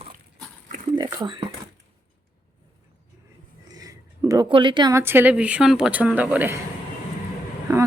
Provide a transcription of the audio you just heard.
দেখো, ব্রোকলিটা আমার ছেলে ভীষণ পছন্দ করে। আমার।